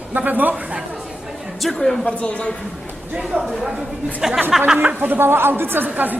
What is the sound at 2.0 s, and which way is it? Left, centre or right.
Speech, left.